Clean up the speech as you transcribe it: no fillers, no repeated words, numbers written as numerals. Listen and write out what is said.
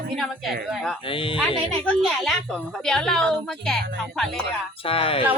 พี่นามาแกะด้วย นี่ อ่ะไหนๆก็แกะแล้ว เดี๋ยวเรามาแกะของขวัญเลยดีกว่า ใช่ เรา